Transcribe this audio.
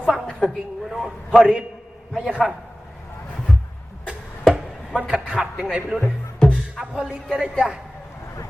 ฟังจริงๆวะเนาะ พ่อฤทธิ์ พะยะค่ะ มันขัดขัดๆยังไงไม่รู้เลยอ่ะพอลิศก็ได้จ้ะ